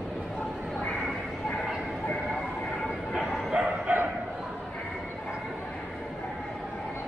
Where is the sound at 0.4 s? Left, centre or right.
Centre.